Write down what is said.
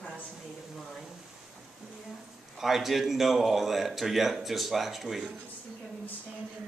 Classmate of mine. Yeah. I didn't know all that till yet just last week. I just think of him standing.